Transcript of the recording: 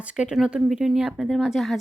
আজকে একটা নতুন ভিডিও নিয়ে আপনাদের মাঝে হাজির।